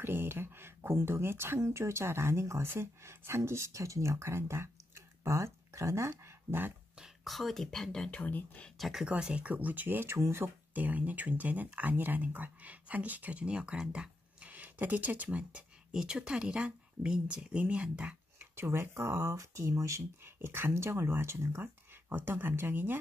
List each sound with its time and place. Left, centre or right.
0.0 s speech: right
7.2 s speech: centre
8.2 s speech: left
8.7 s speech: centre
9.0 s speech: centre; by 10.1 s right
10.1 s speech: right
10.7 s speech: right
15.9 s speech: centre
18.4 s speech: right
20.3 s speech: right
22.1 s speech: right